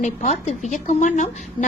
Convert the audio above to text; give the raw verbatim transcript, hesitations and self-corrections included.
பார்த்து வியக்கும் வண்ணம்.